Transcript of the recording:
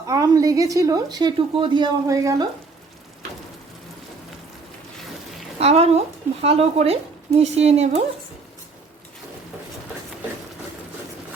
আম লেগেছিল সেটুকুও দেওয়া হয়ে গেল। আবারও ভালো করে মিশিয়ে নেব।